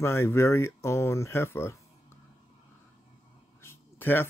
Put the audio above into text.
My very own heifer. Taff.